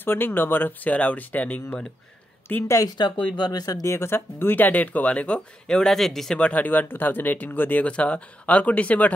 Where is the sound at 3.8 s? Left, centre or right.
Left; by 6.4 s centre.